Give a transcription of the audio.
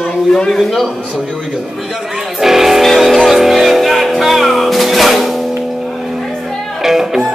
We don't even know. So here we go. We gotta be SteelHorseBand.com. Good night.